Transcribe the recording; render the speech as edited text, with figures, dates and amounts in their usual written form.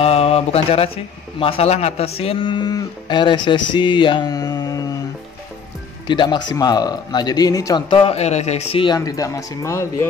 Bukan cara sih, masalah ngatasin RSSI yang tidak maksimal. Nah, jadi ini contoh RSSI yang tidak maksimal, dia